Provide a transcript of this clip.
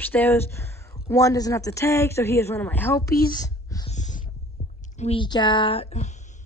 Upstairs. One doesn't have the tag, so he is one of my helpies. We got.